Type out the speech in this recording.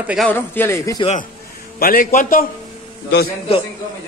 Pegado, ¿no? Sí, al edificio, va. ¿Vale cuánto? 205 millones.